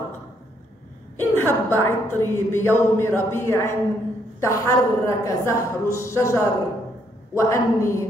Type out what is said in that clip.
إن هب عطري بيوم ربيع تحرك زهر الشجر، وأني.